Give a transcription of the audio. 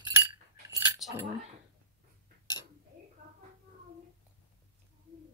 2.